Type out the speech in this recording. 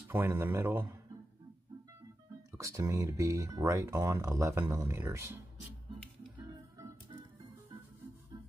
Point in the middle looks to me to be right on 11 millimeters.